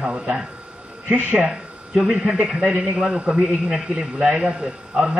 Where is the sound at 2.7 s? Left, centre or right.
Right.